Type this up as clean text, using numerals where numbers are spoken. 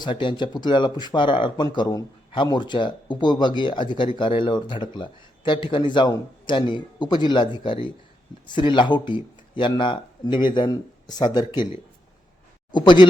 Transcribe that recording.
साठे यांच्या पुतळ्याला पुष्पहार अर्पण करून हा मोर्चा उपविभागीय अधिकारी कार्यालयावर धडकला. त्या ठिकाणी जाऊन त्यांनी उपजिल्हाधिकारी श्री लाहोटी यांना निवेदन सादर केले. उपजिल्हा.